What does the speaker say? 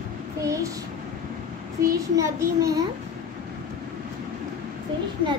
Fish नदी में है। फिश।